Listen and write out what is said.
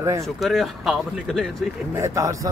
शुक्र है आप निकले सी। मैं तार साहब।